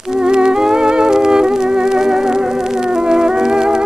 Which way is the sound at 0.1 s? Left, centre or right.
Right.